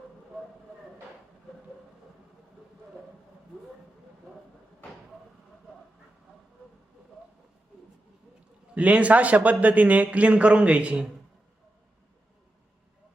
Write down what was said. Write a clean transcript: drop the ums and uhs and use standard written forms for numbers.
Lens अशा पद्धतीने clean करून घ्यायची.